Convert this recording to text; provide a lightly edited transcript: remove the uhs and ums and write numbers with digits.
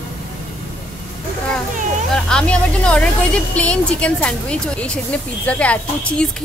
আর আমি আমার জন্য অর্ডার করেছি plane chicken sandwich. এই সেদিনে পিৎজাতে এত চিজ।